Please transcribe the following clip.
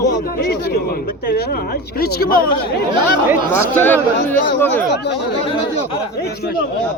Hech kim bitta beraman, hech kim. Hech kim olmagan. Hech kim olmagan. Hech kim olmagan.